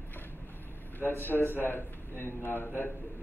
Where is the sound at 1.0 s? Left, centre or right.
Left.